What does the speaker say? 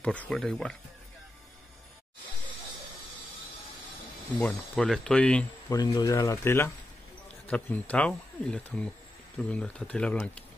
Por fuera igual. Bueno, pues le estoy poniendo ya la tela. Ya está pintado y le estamos poniendo esta tela blanquita.